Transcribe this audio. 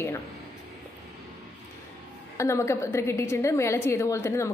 ചെയ്യണം. അത് നമുക്ക് എത്ര കിട്ടിയിട്ടുണ്ട്? മേലെ ചെയ്ത പോലെ തന്നെ നമുക്ക്.